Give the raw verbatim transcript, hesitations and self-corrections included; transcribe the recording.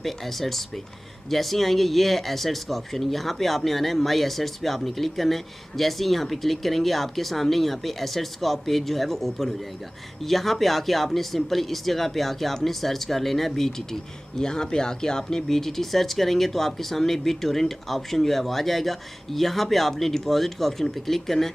पे एसेट्स पे जैसे ही आएंगे, ये है एसेट्स का ऑप्शन। यहाँ पे आपने आना है, माई एसेट्स पे आपने क्लिक करना है। जैसे ही यहाँ पे क्लिक करेंगे आपके सामने यहाँ पे एसेट्स का पेज जो है वो ओपन हो जाएगा। यहाँ पे आके आपने सिंपल इस जगह पे आके आपने सर्च कर लेना है B T T. यहाँ पे आके आपने B T T search करेंगे तो आपके सामने bit Torrent option जो है वो आ जाएगा। यहाँ पे आपने डिपॉजिट का ऑप्शन पे क्लिक करना है।